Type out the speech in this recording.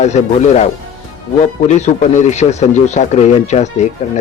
बाळासाहेब भोलेराव व पोलीस उपनिरीक्षक संजीव साखरे यांच्या हस्ते करण्यात.